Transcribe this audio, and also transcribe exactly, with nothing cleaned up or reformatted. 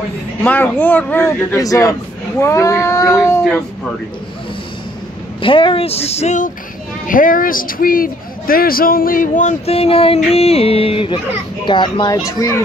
My wardrobe is a wow. Billy's dance party. Paris silk, Paris tweed. There's only one thing I need. Got my tweed.